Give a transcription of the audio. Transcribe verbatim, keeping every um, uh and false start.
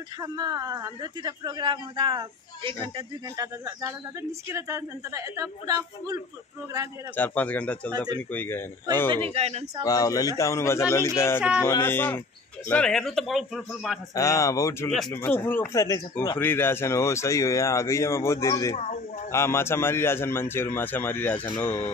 ठाउँमा हाम्रोतिर प्रोग्राम हुँदा एक घन्टा दुई घन्टा त जाँदा जाँदा निस्केर जान्छन्, तर यता पुरा फुल प्रोग्राम हेरेर चार पाँच घन्टा चल्दा पनि कोही गएन। कोही पनि गएनन्। वाह, ललिता आउनु भएको छ। Lalita, good morning. Sir हेर्नु त बहुत ठुलो ठुलो माछा छ। अँ, बहुत ठुलो ठुलो माछा उफ्रिरहेछन्। हो, सही हो। यहाँ अगैयामा बहुत धेरै धेरै अँ माछा मारिरहेछन् मान्छेहरू, माछा मारिरहेछन्। हो।